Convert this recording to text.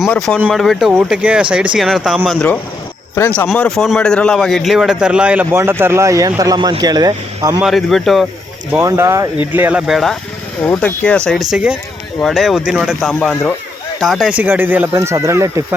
ಅಮ್ಮರು phone ಮಾಡಿಬಿಟ್ಟು ಊಟಕ್ಕೆ ಸೈಡ್ಸ್ಗೆ ಏನಾರು ತಗೊಂಬಂದರು. ಫ್ರೆಂಡ್ಸ್, ಅಮ್ಮರು ಫೋನ್ ಮಾಡಿದ್ರಲ್ಲ ಅವಾಗ ಇಡ್ಲಿ ವಡೆ ತರಲ್ಲ ಇಲ್ಲ ಬೋಂಡ ತರಲ್ಲ ಏನು ತರಲಮ್ಮ ಅಂತ ಕೇಳಿದೆ. ಅಮ್ಮರು ಇದ್ಬಿಟ್ಟು ಬೋಂಡ ಇಡ್ಲಿ ಎಲ್ಲ ಬೇಡ, ಊಟಕ್ಕೆ ಸೈಡ್ಸಿಗೆ ವಡೆ ಉದ್ದಿನ ವಡೆ ತಾಂಬ ಅಂದರು. ಟಾಟಾ ಏಸ್ ಗಾಡಿ ಇದೆಯಲ್ಲ ಫ್ರೆಂಡ್ಸ್, ಅದರಲ್ಲೇ ಟಿಫನ್.